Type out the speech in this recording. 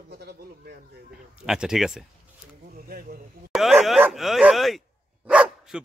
আচ্ছা ঠিক আছে। ওই ওই ওই ওই।